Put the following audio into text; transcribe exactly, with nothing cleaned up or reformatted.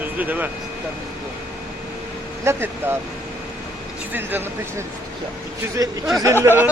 Üzdü değil mi? Cidden üzdü. İnat etti abi. iki yüz elli liranın peşine düştük ya. iki yüz elli, iki yüz elli liranın.